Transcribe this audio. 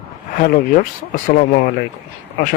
Hello viewers, আসসালামু আলাইকুম। আশা